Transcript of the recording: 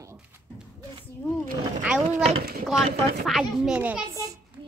Yes, you will. I was like gone for 5 minutes.